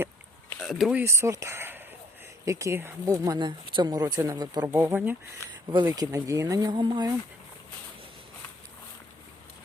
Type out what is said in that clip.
Другий сорт, який був в мене в цьому році на випробування, великі надії на нього маю.